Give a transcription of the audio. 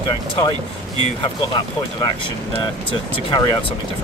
Going tight, you have got that point of action to carry out something different.